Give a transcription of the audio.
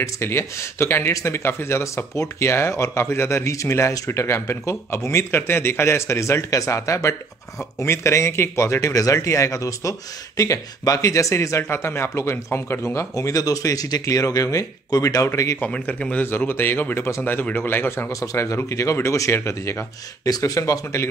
के लिए। तो कैंडिडेट्स ने भी काफ़ी ज़्यादा सपोर्ट किया है और काफ़ी ज़्यादा रीच मिला है इस ट्विटर कैंपेन को। अब उम्मीद करते हैं, देखा जाए इसका रिजल्ट कैसा आता है, बट उम्मीद करेंगे कि एक पॉजिटिव रिजल्ट ही आएगा दोस्तों, ठीक है। बाकी जैसे रिजल्ट आता है मैं आप लोगों को इन्फॉर्म कर दूंगा। उम्मीद है दोस्तों ये चीज़ें क्लियर हो गए होंगे। कोई भी डाउट रहेगी कमेंट करके मुझे जरूर बताइएगा। वीडियो पसंद आए तो वीडियो को लाइक और चैनल को सब्सक्राइब जरूर कीजिएगा, वीडियो को शेयर कर दीजिएगा। डिस्क्रिप्शन बॉक्स में टेलीग्राम।